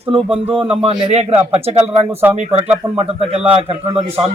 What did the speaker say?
ಬಂದು ನಮ್ಮ ನೆರೆಯ ಪಚ್ಚಕಲ್ ರಂಗು ಸ್ವಾಮಿ ಕೊರಕ್ಲಪ್ಪನ ಮಠಕ್ಕೆಲ್ಲ ಕರ್ಕೊಂಡೋಗಿ ಸ್ವಾಮಿ.